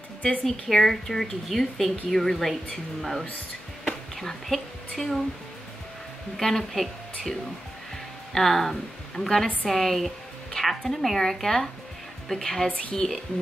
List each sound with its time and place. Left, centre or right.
0.2 s speech: left
0.5 s speech: centre
3.8 s a sound: centre
6.3 s speech: centre
8.4 s speech: centre